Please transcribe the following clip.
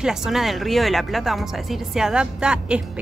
La zona del Río de la Plata, vamos a decir, se adapta